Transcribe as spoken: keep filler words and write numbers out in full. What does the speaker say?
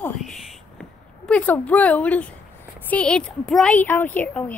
Gosh. It's so rude. See, it's bright out here. Oh, yeah.